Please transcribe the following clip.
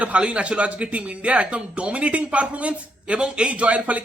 ভালোই নাছিল আজকে টিম ইন্ডিয়া, একদম ডমিনেটিং পারফরমেন্স। এবং এই জয়ের ফলে